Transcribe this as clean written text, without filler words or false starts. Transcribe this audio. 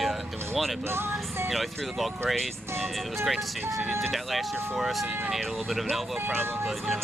Than we wanted, but you know, he threw the ball great, and it was great to see. He did that last year for us, and then he had a little bit of an elbow problem, but you know,